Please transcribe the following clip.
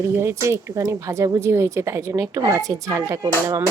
হয়েছে, একটুখানি ভাজাভুজি হয়েছে, তাই জন্য একটু মাছের ঝালটা করলাম। আমার।